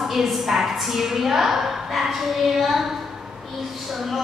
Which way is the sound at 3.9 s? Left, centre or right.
Centre.